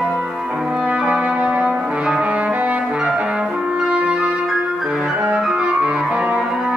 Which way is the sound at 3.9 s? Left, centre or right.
Centre.